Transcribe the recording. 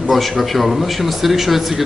Μπόში κάποιο άλλο μέρος και να στηρίξω έτσι και.